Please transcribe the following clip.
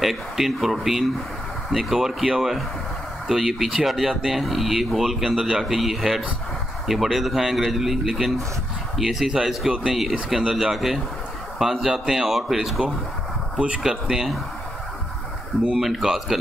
Actin protein ने cover किया हुआ है, तो ये पीछे हट जाते हैं। ये होल के अंदर जाके ये हेड्स ये बड़े दिखाएं ग्रेजुअली, लेकिन ये इसी साइज़ के होते हैं, ये इसके अंदर जाके फंस जाते हैं और फिर इसको पुश करते हैं मूवमेंट काज करने।